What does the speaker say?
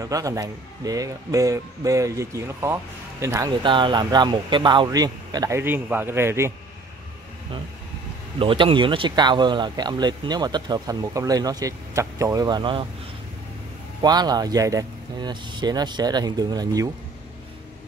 Rất là nặng để bê di chuyển nó khó, nên hãng người ta làm ra một cái bao riêng, cái đẩy riêng và cái rề riêng. Đó. Độ chống nhiễu nó sẽ cao hơn là cái âm ly, nếu mà tích hợp thành một âm ly nó sẽ chật chội và nó quá là dày đặc, nên nó sẽ ra hiện tượng là nhiễu.